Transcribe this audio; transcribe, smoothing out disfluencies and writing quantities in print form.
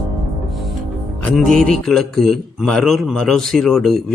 அந்தேரி கிழக்கு மரோல் மரோசி ரோடு.